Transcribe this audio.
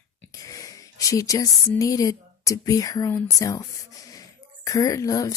She just needed to be her own self. Kurt loves.